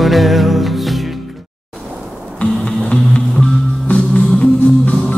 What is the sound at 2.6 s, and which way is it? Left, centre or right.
Music, left.